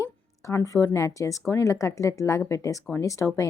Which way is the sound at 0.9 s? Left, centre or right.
Left.